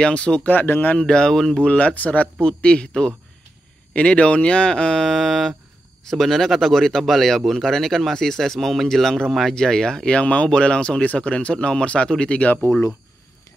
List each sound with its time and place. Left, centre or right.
0.0 s speech: left
0.5 s speech: left
0.9 s speech: left
1.6 s speech: left